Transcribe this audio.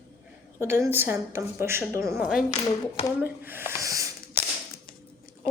1 цент там пише дуже маленькими буквами.